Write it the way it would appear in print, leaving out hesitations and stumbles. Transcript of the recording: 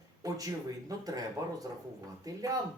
Очевидно, треба розрахувати лямбду.